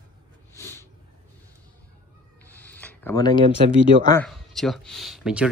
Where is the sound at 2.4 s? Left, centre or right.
Centre.